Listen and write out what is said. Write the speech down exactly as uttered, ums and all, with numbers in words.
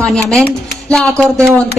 Acompaniament la acordeon.